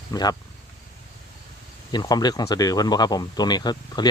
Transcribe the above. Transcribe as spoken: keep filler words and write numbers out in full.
นี่ครับ เห็นความลึกของสะดือเพิ่นบ่ครับผม ตรงนี้เขาเขาเรียก